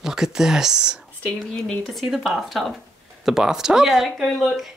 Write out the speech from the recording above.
Look at this. Steve, you need to see the bathtub. The bathtub? Yeah, go look.